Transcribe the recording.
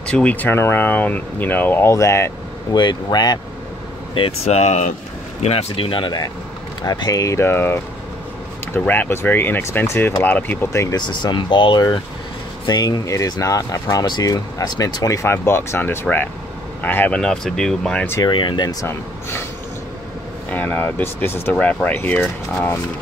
2-week turnaround, you know, all that. With wrap, it's you don't have to do none of that. I paid, the wrap was very inexpensive. A lot of people think this is some baller thing. It is not, I promise you. I spent 25 bucks on this wrap. I have enough to do my interior and then some. And this is the wrap right here.